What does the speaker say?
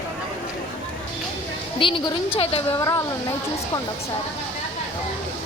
దీని గురించి అయితే వివరాలు ఉన్నాయి, చూసుకోండి ఒకసారి.